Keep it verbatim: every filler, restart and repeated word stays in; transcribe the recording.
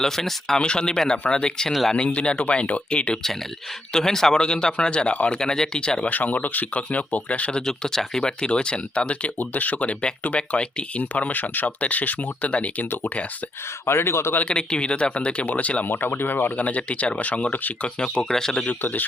Hello friends, আমি Sandeep and আপনারা দেখছেন learning Duniya two point YouTube channel. তো ফ্রেন্ডস, আবারও কিন্তু আপনারা যারা অর্গানাইজার টিচার বা সংগঠক শিক্ষক নিয়োগ প্রক্রিয়ার সাথে যুক্ত চাকরি প্রার্থী রয়েছেন, তাদেরকে উদ্দেশ্য করে back to back কয়েকটি ইনফরমেশন সপ্তাহের শেষ মুহূর্তে দাঁড়িয়ে কিন্তু উঠে আসছে। অলরেডি গতকালকের একটি ভিডিওতে আপনাদেরকে বলেছিলাম, মোটামুটিভাবে অর্গানাইজার টিচার বা সংগঠক শিক্ষক নিয়োগ প্রক্রিয়ার সাথে যুক্ত যে।